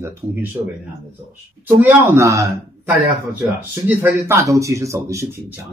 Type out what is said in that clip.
的通讯设备那样的走势。中药呢，大家都知道，实际它的大周期是走的是挺强。